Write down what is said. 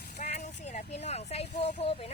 หว่านจั่งซี้ล่ะพี่น้อง ใส่โพโพไป